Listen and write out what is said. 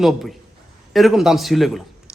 90 এরকম দাম ছিল এগুলো।